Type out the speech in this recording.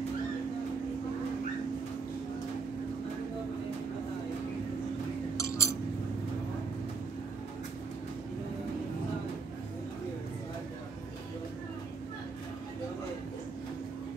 (no speech)